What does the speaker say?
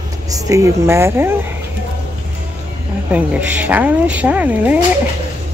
Steve Madden. I think it's shining, shining, ain't it?